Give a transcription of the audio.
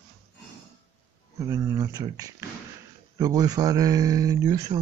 Guadagni un altro G. Lo puoi fare diverse.